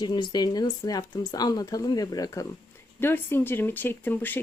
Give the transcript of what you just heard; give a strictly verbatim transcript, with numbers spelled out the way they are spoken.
Üzerinde nasıl yaptığımızı anlatalım ve bırakalım. dört zincirimi çektim bu şekilde.